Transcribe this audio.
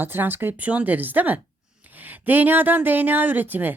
Transkripsiyon deriz, değil mi? DNA'dan DNA üretimi.